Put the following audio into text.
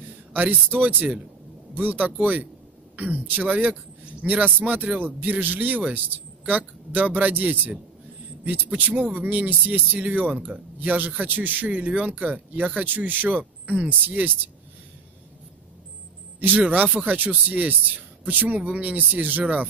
Аристотель был такой человек, не рассматривал бережливость как добродетель. Ведь почему бы мне не съесть и львенка? Я же хочу еще и львенка, я хочу еще съесть и жирафа хочу съесть. Почему бы мне не съесть жирафа?